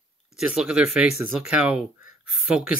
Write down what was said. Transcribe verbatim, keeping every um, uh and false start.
Just look at their faces. Look how focused.